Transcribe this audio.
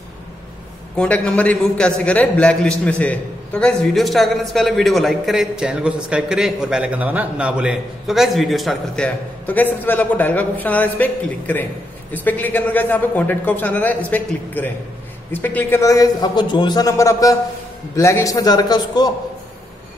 Contact number remove कैसे करें black list में से। तो guys video start करने से पहले वीडियो को लाइक करें, चैनल को सब्सक्राइब करें और बेल आइकन दबाना ना भूलें। तो guys video start करते हैं। तो गाइस सबसे पहले आपको डायल का ऑप्शन आ रहा है, इस पर क्लिक करें। इस पर क्लिक करने के बाद यहाँ पे कॉन्टैक्ट का ऑप्शन आ रहा है, इस पर क्लिक करें। इस पर क्लिक करने के बाद आपको जो सा नंबर आपका ब्लैक लिस्ट में जा रखा है उसको